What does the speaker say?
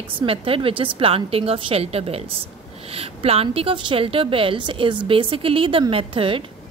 Next method, which is planting of shelterbelts. Planting of shelterbelts is basically the method